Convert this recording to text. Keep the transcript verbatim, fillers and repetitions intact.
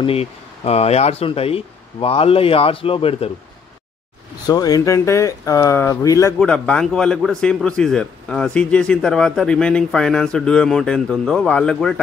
కొన్ని యార్డ్స్ ఉంటాయి, వాళ్ళ యార్డ్స్లో పెడతారు. సో ఏంటంటే వీళ్ళకి కూడా బ్యాంక్ వాళ్ళకి కూడా same procedure, seize చేసిన తర్వాత remaining finance due amount ఎంత ఉందో వాళ్ళకు కూడా.